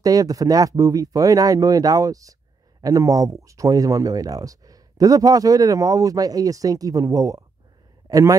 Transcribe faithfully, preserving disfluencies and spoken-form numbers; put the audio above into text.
Day of the FNAF movie, thirty-nine million dollars, and The Marvels, twenty-one million dollars. There's a possibility that the Marvels might sink even lower, and might